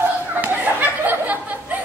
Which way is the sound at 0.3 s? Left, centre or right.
Right.